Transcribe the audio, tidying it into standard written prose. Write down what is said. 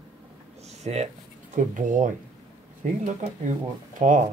Sit. Good boy. See, look at your paw.